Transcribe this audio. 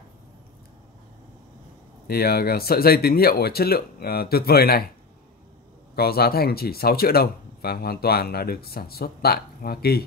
Thì sợi dây tín hiệu chất lượng tuyệt vời này có giá thành chỉ 6 triệu đồng và hoàn toàn là được sản xuất tại Hoa Kỳ.